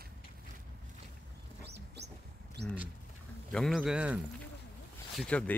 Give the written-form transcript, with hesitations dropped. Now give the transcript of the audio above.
명릉은 직접.